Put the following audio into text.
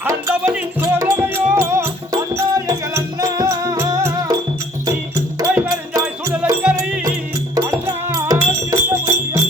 ஆண்டவனின் சோதனையோ அண்ணா எங்கள் அண்ணா, நீ போய் மறைஞ்சாய் சுடலக்கரை அண்ணா. சின்ன.